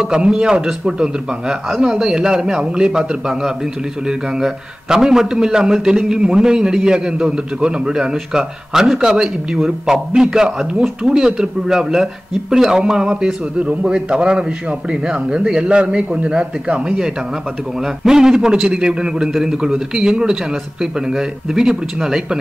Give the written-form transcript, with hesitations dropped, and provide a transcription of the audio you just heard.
கம்மியாக ட்ரெஸ் போட்டு வந்திருப்பாங்க, அதனால தான் எல்லாருமே அவங்களே பார்த்துருப்பாங்க அப்படின்னு சொல்லியிருக்காங்க. தமிழ் மட்டும் இல்லாமல் தெலுங்கில் முன்னணி நடிகையாக இருந்து வந்துட்டு இருக்கோம் நம்மளுடைய அனுஷ்கா. அனுஷ்காவை இப்படி ஒரு பப்ளிக்கா, அதுவும் ஸ்டூடியோ திறப்பு விழாவில் இப்படி அவமானமா பேசுவது ரொம்பவே தவறான விஷயம் அப்படின்னு அங்கிருந்து எல்லாருமே கொஞ்ச நேரத்துக்கு அமைதியாயிட்டாங்கன்னா பார்த்துக்கோங்களேன். மேலும் இது போன்ற செய்திகளை உடனுக்குடன் தெரிந்து கொள்வதற்கு எங்களோட சேனலை சப்ஸ்கிரைப் பண்ணுங்க. இந்த வீடியோ பிடிச்சிருந்தா லைக் பண்ணுங்க.